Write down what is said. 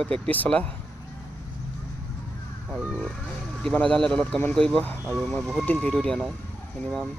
Practice চলা। আৰু কিবা নাজানিলে তলত কমেণ্ট কৰিব। আৰু মই বহুত দিন ভিডিঅ' দিয়া নাই, মিনিমাম।